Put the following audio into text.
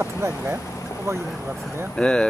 같은 거 아닌가요? 호박인 것 같은데요? 예.